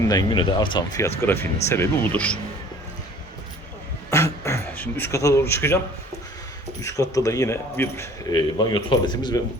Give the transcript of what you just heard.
Günden güne de artan fiyat grafiğinin sebebi budur. Şimdi üst kata doğru çıkacağım. Üst katta da yine bir banyo tuvaletimiz ve